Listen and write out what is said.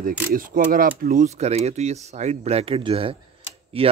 देखिए इसको अगर आप लूज़ करेंगे तो ये साइड ब्रैकेट जो है ये।